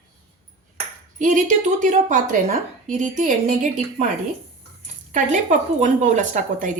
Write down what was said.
ಈ ರೀತಿ ತೂತಿರೋ ಪಾತ್ರೆನ ಈ ರೀತಿ ಎಣ್ಣೆಗೆ ಡಿಪ್ ಮಾಡಿ ಕಡಲೆಪಪ್ಪು ಒಂದು ಬೌಲಷ್ಟು ಹಾಕೋತಾ ಇದ್ದೀನಿ.